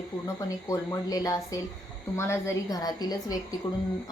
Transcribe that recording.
पूर्णपणे कोलमडलेला असेल, तुम्हाला जरी घरातीलच व्यक्तीकडून.